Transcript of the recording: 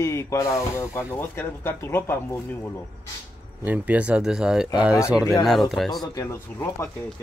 Y cuando vos querés buscar tu ropa, vos mismo lo empiezas a desordenar otra vez. Todo que su ropa que